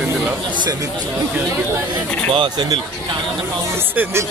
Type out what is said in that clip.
Senthil. Senthil. Senthil.